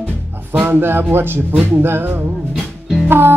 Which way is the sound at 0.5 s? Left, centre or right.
Right.